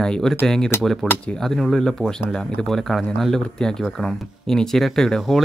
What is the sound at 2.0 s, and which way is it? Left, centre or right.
Speech, centre.